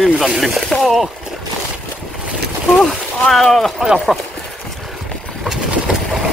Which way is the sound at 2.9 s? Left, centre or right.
Centre.